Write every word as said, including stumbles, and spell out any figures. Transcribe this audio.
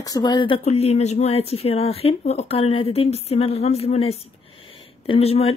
أكتب عدد كل مجموعة فراخ وأقارن العددين باستعمال الرمز المناسب. المجموعة.